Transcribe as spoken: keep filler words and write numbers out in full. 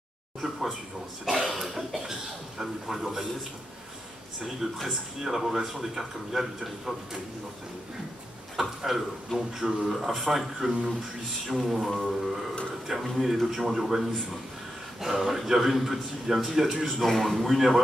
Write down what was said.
Le point suivant, c'est le dernier point d'urbanisme. Il s'agit de prescrire l'abrogation des cartes communales du territoire du P L U du Mortagnais. Alors, donc, euh, afin que nous puissions euh, terminer les documents d'urbanisme, euh, il y avait une petite, il y a un petit hiatus dans, ou une erreur.